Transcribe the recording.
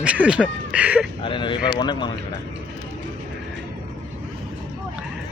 আরে না, এবার অনেক মানুষ এরা।